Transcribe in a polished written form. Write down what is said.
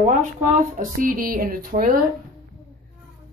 A washcloth, a CD, and a toilet.